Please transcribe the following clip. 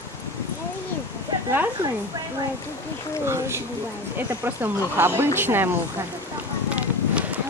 Классные? Это просто муха, обычная муха.